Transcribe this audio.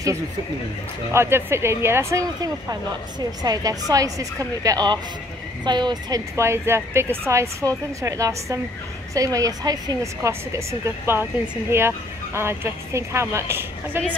Doesn't fit me in, so. Oh, it doesn't fit in, yeah. That's the only thing with Primark, so say their size is coming a bit off. So I always tend to buy the bigger size for them so it lasts them. So anyway, yes, hope fingers crossed I get some good bargains in here. And I dread to think how much I'm going to